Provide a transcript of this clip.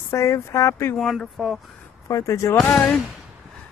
Safe, happy, wonderful 4th of July.